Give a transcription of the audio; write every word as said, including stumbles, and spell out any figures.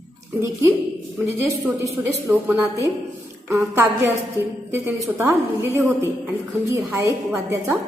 देखील, म्हणजे जे छोटे छोटे श्लोक म्हणा, ते अं, काव्य असतील, ते त्यांनी स्वतः लिहिलेले होते. आणि खंजीर हा एक वाद्याचा.